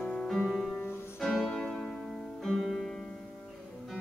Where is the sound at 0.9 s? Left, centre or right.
Left.